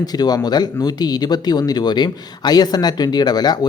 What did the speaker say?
രൂപ മുതൽ 121 രൂപ വരെയും ISNR 20യുടെ വില.